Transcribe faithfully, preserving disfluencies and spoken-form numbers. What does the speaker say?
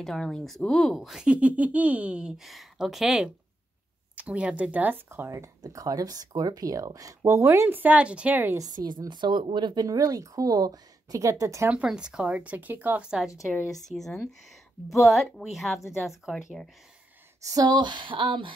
Darlings. Ooh. Okay. We have the Death card, the card of Scorpio. Well, we're in Sagittarius season, so it would have been really cool to get the Temperance card to kick off Sagittarius season. But we have the Death card here. So, um,